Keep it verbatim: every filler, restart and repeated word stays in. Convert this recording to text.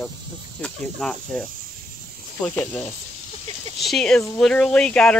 It's too cute not to. Look at this. She is literally got her.